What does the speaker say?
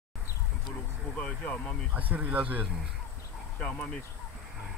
Mfolo ku pfuka xa huma mixo. A xi rila sweswi mos. Xa huma mixo.